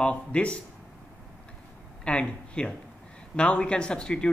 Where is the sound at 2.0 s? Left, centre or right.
Left.